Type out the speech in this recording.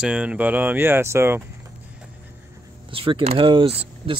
Soon, but yeah, so this freaking hose just